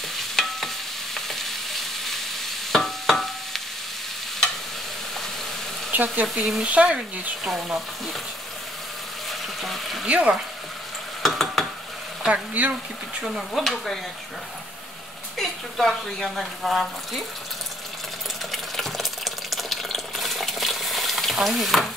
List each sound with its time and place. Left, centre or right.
0.4 s stir: centre
5.9 s frying: right
6.2 s speech: centre
6.6 s speech: right
7.0 s speech: centre
9.3 s a sound: centre
10.0 s speech: right
11.2 s stir: centre
12.3 s speech: right
13.5 s speech: centre
15.3 s speech: centre
18.5 s water: centre